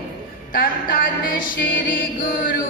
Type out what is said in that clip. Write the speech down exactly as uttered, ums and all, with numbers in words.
دھن دھن شری گرو۔